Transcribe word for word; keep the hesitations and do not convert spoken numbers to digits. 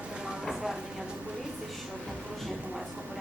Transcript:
Отримали звернення до поліції щодо порушення громадського порядку.